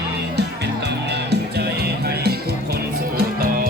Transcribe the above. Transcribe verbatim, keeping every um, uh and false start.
เป็นกำลังใจให้ทุกคนสู้ต่อ